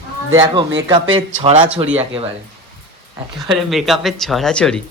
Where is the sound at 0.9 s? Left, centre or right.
Centre.